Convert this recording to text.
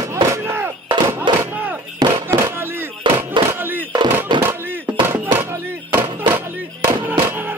Kali, Kali, Kali, Kali, Kali.